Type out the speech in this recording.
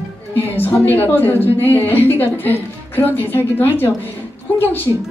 예, 손을 뻗어준 네. 단비 같은 그런 대사기도 하죠. 홍경 씨.